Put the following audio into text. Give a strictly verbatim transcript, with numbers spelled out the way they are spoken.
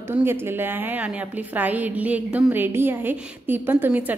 परतून घेतलेलं आहे आणि आपली फ्राय इडली एकदम रेडी आहे. ती पण तुम्ही.